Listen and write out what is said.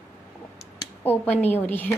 Open नहीं हो रही है।